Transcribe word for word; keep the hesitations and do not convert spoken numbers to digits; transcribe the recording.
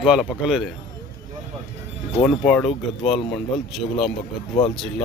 గద్వాల పక్కలేదే, గోన్పాడు, గద్వాల్ మండల్, జోగులాంబ గద్వాల్ జిల్లా.